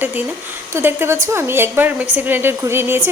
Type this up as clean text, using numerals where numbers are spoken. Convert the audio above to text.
দিই না। তো দেখতে পাচ্ছ আমি একবার মিক্সি গ্রাইন্ডার ঘুরিয়ে নিয়েছি।